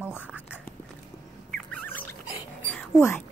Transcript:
Mohawk. What?